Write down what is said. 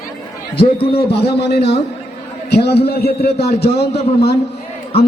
যে কোনো বাধা মানে না, খেলাধুলার ক্ষেত্রে তার জ্বলন্ত প্রমাণ।